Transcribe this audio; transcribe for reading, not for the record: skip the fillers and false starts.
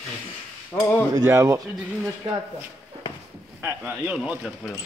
Oh, Vediamo. Se disegno scatta. Ma io non ho tirato fuori.